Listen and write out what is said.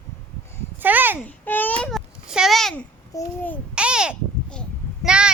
Seven, seven, eight, nine.